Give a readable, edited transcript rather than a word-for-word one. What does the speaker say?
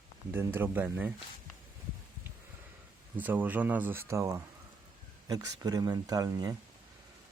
Dendrobeny. Założona została eksperymentalnie.